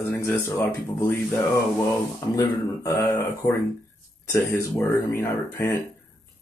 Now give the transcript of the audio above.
Exist. Or a lot of people believe that, oh, well, I'm living according to his word. I mean, I repent.